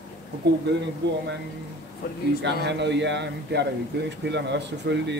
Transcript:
Hvor god gødning bruger man? Vi vil gerne have noget jern, det er der i gødningspillerne også selvfølgelig.